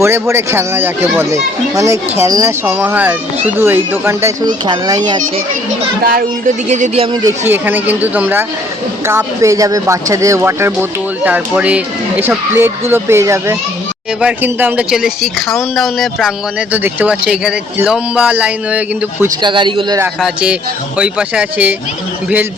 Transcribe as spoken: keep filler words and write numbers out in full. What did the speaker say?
ভরে ভরে খেলনা যাকে বলে, মানে খেলনা সমাহার। শুধু এই দোকানটায় শুধু খেলনাই আছে। তার উল্টো দিকে যদি আমি দেখি, এখানে কিন্তু তোমরা কাপ পেয়ে যাবে, বাচ্চাদের ওয়াটার বোতল, তারপরে এসব প্লেটগুলো পেয়ে যাবে। এবার কিন্তু আমরা চলে এসেছি খাউন দাউনের প্রাঙ্গণে। তো দেখতে পাচ্ছ এখানে লম্বা লাইন হয়ে কিন্তু ফুচকা গাড়িগুলো রাখা আছে। ওই পাশে আছে ভেল।